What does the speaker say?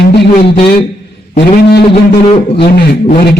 ఇంటికి వెళ్తే 24 గంటలు ఆమె వారికి.